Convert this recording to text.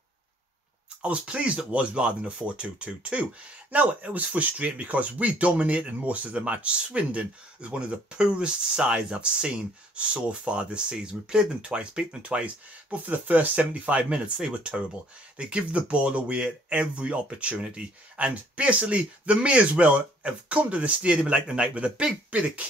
I was pleased it was rather than a 4-2-2-2. Now, it was frustrating because we dominated most of the match. Swindon is one of the poorest sides I've seen so far this season. We played them twice, beat them twice, but for the first 75 minutes, they were terrible. They give the ball away at every opportunity, and basically, they may as well have come to the stadium like the night with a big bit of